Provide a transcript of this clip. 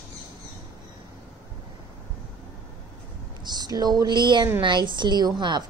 Slowly and nicely you have